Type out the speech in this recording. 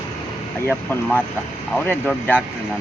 ಅಯ್ಯಪ್ಪನ ಮಾತ್ರ. ಅವರೇ ದೊಡ್ಡ ಡಾಕ್ಟ್ರು. ನಾನು.